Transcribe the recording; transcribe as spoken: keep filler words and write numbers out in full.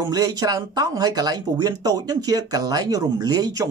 រំលាយច្រើនតង់ ហើយកន្លែងពោះវៀនតូចហ្នឹងជាកន្លែងរំលាយចុង។